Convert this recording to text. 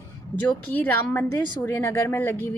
जो कि राम मंदिर सूर्यनगर में लगी हुई।